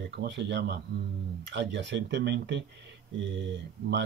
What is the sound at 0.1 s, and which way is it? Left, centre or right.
Speech, right.